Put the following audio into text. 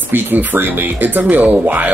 Speaking freely. It took me a little while.